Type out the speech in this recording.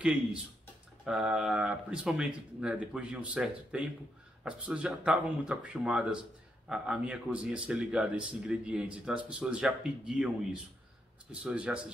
Que isso? Principalmente, né, depois de um certo tempo, as pessoas já estavam muito acostumadas a minha cozinha ser ligada a esses ingredientes, então as pessoas já pediam isso, as pessoas já